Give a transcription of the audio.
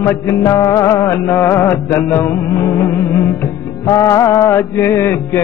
समझना ना सनम आज के।